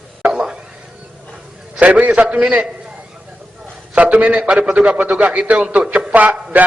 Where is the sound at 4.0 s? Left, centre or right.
Right.